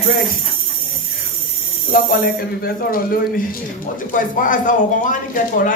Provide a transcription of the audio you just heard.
Bread lọ́pọ̀lọpọ̀ mi fẹ́ sọ̀rọ̀ lónìí. Wọ́n ti kọ ìsìpáyà sáwọn kan, wọ́n á ní kẹ́kọ̀ọ́.